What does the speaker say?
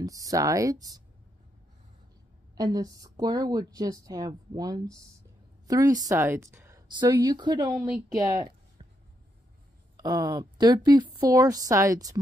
Sides, and the square would just have 3 sides. So you could only get, there'd be 4 sides.